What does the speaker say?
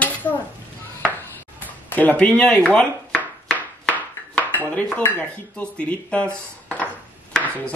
Que la piña igual. Cuadritos, gajitos, tiritas. Como se les